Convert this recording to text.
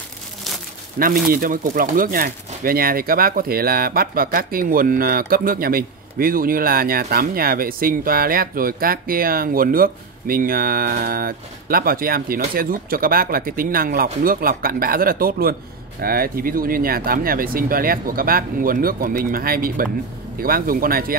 50.000 cho một cục lọc nước như này. Về nhà thì các bác có thể là bắt vào các cái nguồn cấp nước nhà mình. Ví dụ như là nhà tắm, nhà vệ sinh, toilet, rồi các cái nguồn nước mình lắp vào cho em thì nó sẽ giúp cho các bác là cái tính năng lọc nước, lọc cặn bã rất là tốt luôn. Đấy, thì ví dụ như nhà tắm, nhà vệ sinh, toilet của các bác, nguồn nước của mình mà hay bị bẩn thì các bác dùng con này cho em.